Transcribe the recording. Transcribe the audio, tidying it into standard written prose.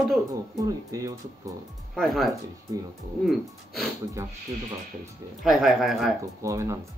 そう、コオロギって栄養ちょっと、低いのと、ちょっと逆襲とかあったりして、ちょっと怖めなんですけ